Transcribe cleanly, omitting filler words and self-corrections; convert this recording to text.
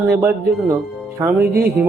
নেবার জন্য স্বামীজি।